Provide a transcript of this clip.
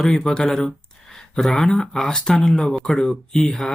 ఇవ్వగలరు? రాణా ఆస్థానంలో ఒకడు ఈ